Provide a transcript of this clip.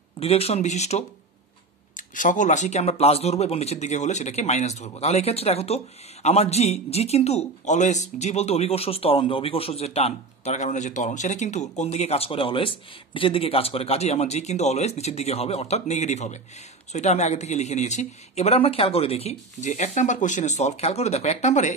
Direction বিশিষ্ট সকল রাশিকে আমরা প্লাস ধরবো এবং নিচের দিকে হলে সেটাকে মাইনাস ধরবো। তাহলে এক্ষেত্রে দেখো তো আমার জি কিন্তু অলওয়েজ, জি বলতে অভিকর্ষ ত্বরণ বা অভিকর্ষ যে টান, তার কারণে যে ত্বরণ, সেটা কিন্তু কোন দিকে কাজ করে? অলওয়েজ নিচের দিকে কাজ করে। কাজেই আমার জি কিন্তু অলওয়েজ নিচের দিকে হবে, অর্থাৎ নেগেটিভ হবে। সো এটা আমি আগে থেকে লিখে নিয়েছি। এবার আমরা খেয়াল করে দেখি যে এক নাম্বার কোশ্চেনের সলভ। খেয়াল করে দেখো, এক নম্বরে।